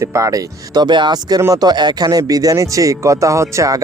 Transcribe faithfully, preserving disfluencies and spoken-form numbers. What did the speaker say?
পারে। তবে আজকের মতো এখানে বিদায় নিচ্ছি, কথা হচ্ছে।